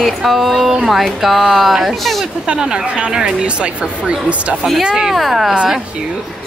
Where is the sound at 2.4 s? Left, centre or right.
Centre.